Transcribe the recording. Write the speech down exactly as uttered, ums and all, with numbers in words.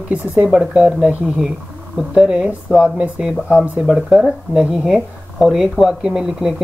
किससे बढ़कर नहीं है? उत्तर है, स्वाद में सेब आम से बढ़कर नहीं है। और एक वाक्य में लिखने के।